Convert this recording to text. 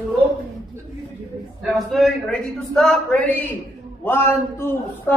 Kastoy, ready to stop, ready. One, two, stop.